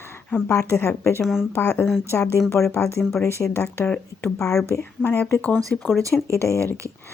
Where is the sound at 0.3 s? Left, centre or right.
Left.